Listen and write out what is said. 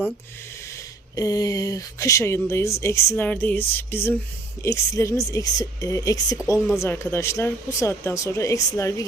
Kış ayındayız, eksilerdeyiz. Bizim eksilerimiz eksik olmaz arkadaşlar. Bu saatten sonra eksiler bir